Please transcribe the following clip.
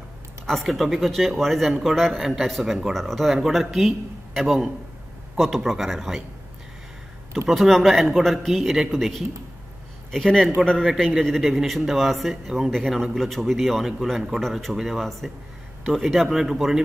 আজকের টপিক হচ্ছে what is encoder and types of encoder, অর্থাৎ এনকোডার কি এবং কত প্রকারের হয়। তো প্রথমে আমরা এনকোডার কি এটা একটু দেখি। এখানে এনকোডারের একটা ইংরেজিতে ডেফিনেশন দেওয়া আছে এবং দেখেন অনেকগুলো ছবি দিয়ে অনেকগুলো এনকোডারের ছবি দেওয়া আছে। তো এটা আপনারা একটু পড়ে নেবেন।